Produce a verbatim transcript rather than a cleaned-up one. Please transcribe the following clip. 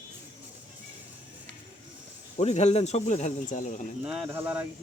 ওটি ঢাল দেন, সবগুলো ঢাল দেন চালের ওখানে। না, ঢালার আগে।